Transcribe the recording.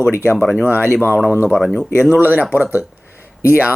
പഠിക്കാൻ പറഞ്ഞു, ആലിമാവണമെന്ന് പറഞ്ഞു എന്നുള്ളതിനപ്പുറത്ത് ഈ